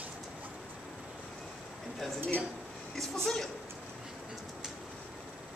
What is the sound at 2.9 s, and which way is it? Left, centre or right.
Speech, centre.